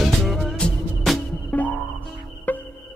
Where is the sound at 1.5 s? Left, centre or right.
Left.